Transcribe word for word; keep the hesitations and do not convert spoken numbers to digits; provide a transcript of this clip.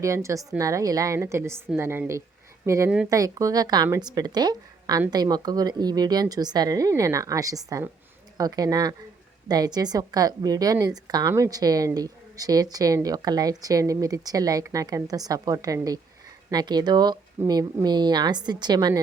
వీడియోని చూస్తున్నారో ఇలా అయినా తెలుస్తుందనండి. మీరు ఎంత ఎక్కువగా కామెంట్స్ పెడితే అంత ఈ మొక్క గురి ఈ వీడియోని చూసారని నేను ఆశిస్తాను. ఓకేనా? దయచేసి ఒక్క వీడియోని కామెంట్ చేయండి, షేర్ చేయండి, ఒక లైక్ చేయండి. మీరు ఇచ్చే లైక్ నాకు ఎంతో సపోర్ట్ అండి. నాకేదో మీ మీ ఆస్తి ఇచ్చేయమని.